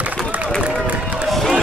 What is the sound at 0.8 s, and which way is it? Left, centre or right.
Run, right.